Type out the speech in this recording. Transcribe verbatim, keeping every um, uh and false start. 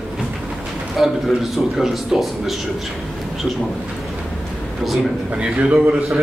Arbitražni sud kaže sto osamdeset četiri. Šta ćemo onda? Razumijete? Pa nije bio dogovor da se